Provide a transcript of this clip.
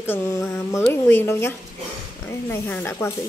Cần mới nguyên đâu nhá. Đấy, này hàng đã qua sử.